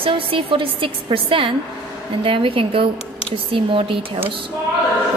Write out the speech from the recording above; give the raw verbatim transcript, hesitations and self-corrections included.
S O C forty-six percent, and then we can go to see more details.